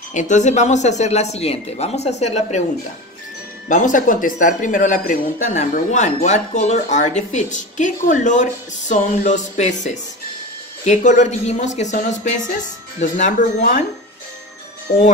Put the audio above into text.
Entonces vamos a hacer la siguiente. Vamos a hacer la pregunta. Vamos a contestar primero la pregunta number one. What color are the fish? ¿Qué color son los peces? ¿Qué color dijimos que son los peces? Los number one.